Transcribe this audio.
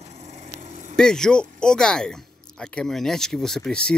Peugeot Ogar, a caminhonete que você precisa.